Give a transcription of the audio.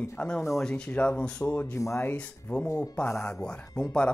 Ah, não, não, a gente já avançou demais, vamos parar agora. Vamos parar.